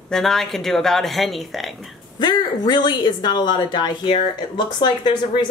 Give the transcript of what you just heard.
than I can do about anything. There really is not a lot of dye here. It looks like there's a